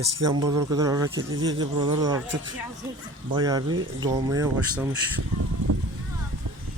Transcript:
Eskiden buralar o kadar hareketli değildi. Buralar da artık bayağı bir dolmaya başlamış.